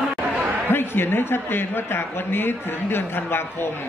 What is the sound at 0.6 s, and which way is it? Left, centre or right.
A woman's voice, left.